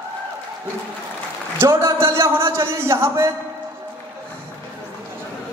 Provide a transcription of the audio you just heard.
जोरदार तालियां होना चाहिए यहाँ पे।